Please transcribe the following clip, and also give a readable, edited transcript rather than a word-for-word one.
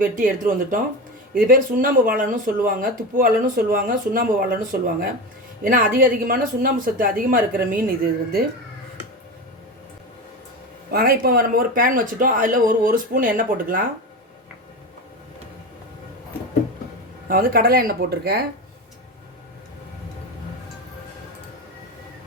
வெட்டி எடுத்துகிட்டு வந்துட்டோம். இது பேர் சுண்ணாம்பு வாழைன்னு சொல்லுவாங்க, துப்பு வாழைன்னு சொல்லுவாங்க, சுண்ணாம்பு வாழைன்னு சொல்லுவாங்க. ஏன்னா அதிகமான சுண்ணாம்பு சத்து அதிகமாக இருக்கிற மீன் இது வந்து. வாங்க இப்போ நம்ம ஒரு பேன் வச்சுட்டோம். அதில் ஒரு ஸ்பூன் எண்ணெய் போட்டுக்கலாம். நான் வந்து கடலை எண்ணெய் போட்டிருக்கேன்.